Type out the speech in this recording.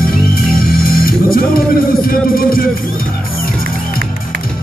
Начало на Свято Горчев.